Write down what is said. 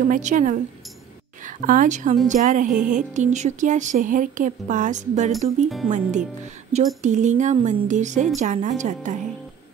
My channel. आज हम जा रहे हैं तिनसुकिया शहर के पास बरदुबी मंदिर, जो तिलिंगा मंदिर से जाना जाता है।